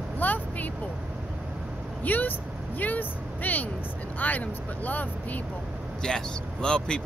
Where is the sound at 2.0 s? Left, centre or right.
Left.